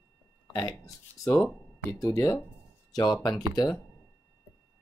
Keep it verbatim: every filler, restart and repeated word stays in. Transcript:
X. So, itu dia jawapan kita.